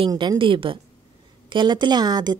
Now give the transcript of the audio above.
ലിങ്ടൺ ദ്വീപ്. കേരളത്തിലെ ആദ്യത്തെ